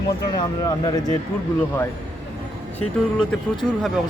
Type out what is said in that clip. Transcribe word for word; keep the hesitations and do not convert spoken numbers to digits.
মন্ত্রণালয়ের আন্ডারে যে ট্যুরগুলো হয়, সেই ট্যুরগুলোতে প্রচুরভাবে।